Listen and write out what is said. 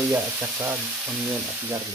At saka onion at garlic.